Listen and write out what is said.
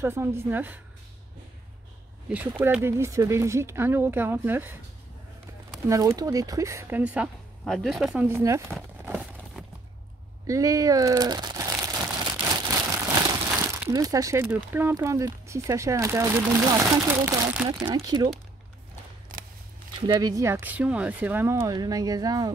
79. Les chocolats Délice Belgique, 1,49 €. On a le retour des truffes comme ça, à 2,79 €. Le sachet de plein plein de petits sachets à l'intérieur de bonbons à 5,49 € et 1 kg. Je vous l'avais dit, Action, c'est vraiment le magasin.